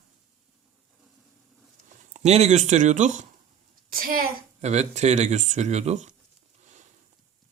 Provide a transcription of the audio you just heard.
Neyle gösteriyorduk? T. Evet, T ile gösteriyorduk.